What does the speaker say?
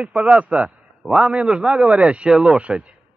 Пожалуйста, вам и нужна говорящая лошадь.